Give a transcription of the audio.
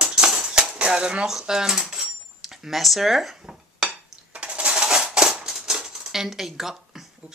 Ja, dann noch Messer. And a gun. Ups.